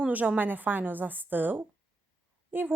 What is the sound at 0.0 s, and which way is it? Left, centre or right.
A woman's voice, right.